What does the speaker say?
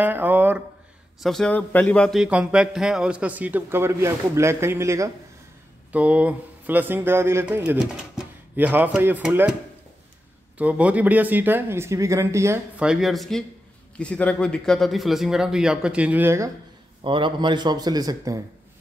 और सबसे पहली बात तो ये कॉम्पैक्ट है और इसका सीट कवर भी आपको ब्लैक का ही मिलेगा। तो फ्लशिंग दिखा दे लेते हैं, ये देखिए ये हाफ है, ये फुल है। तो बहुत ही बढ़िया सीट है, इसकी भी गारंटी है 5 इयर्स की। किसी तरह कोई दिक्कत आती फ्लशिंग वगैरह तो ये आपका चेंज हो जाएगा और आप हमारी शॉप से ले सकते हैं।